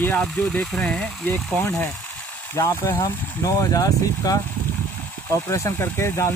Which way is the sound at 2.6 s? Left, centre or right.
Left.